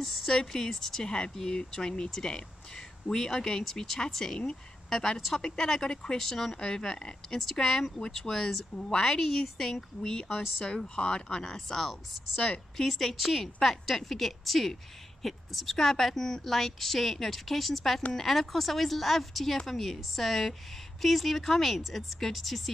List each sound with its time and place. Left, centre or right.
0.4 s a woman's voice: centre
7.2 s a woman's voice: centre
11.0 s a woman's voice: left; by 22.6 s centre